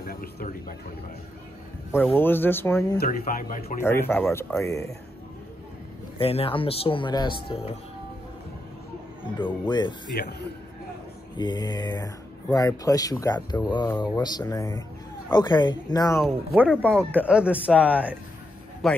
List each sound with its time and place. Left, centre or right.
0.0 s a sound: left
2.1 s speech: centre
3.0 s speech: left
3.8 s speech: centre
6.1 s speech: left
9.5 s speech: centre
11.3 s speech: centre
16.5 s speech: centre